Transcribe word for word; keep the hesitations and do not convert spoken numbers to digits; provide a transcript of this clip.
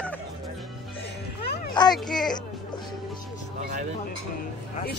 I can't.